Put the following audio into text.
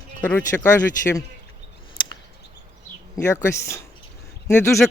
Коротше кажучи, якось не дуже.